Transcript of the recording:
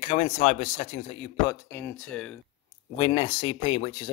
coincide with settings that you put into WinSCP, which is